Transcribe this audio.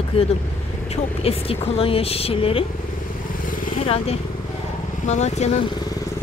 Bakıyordum. Çok eski kolonya şişeleri. Herhalde Malatya'nın.